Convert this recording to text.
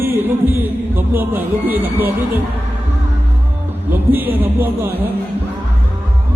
ลูกพี่สำรวมหน่อยลูกพี่สำรวมนิดนึง หลวงพี่สำรวมหน่อยครับ